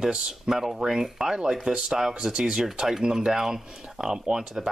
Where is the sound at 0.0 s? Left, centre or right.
Centre.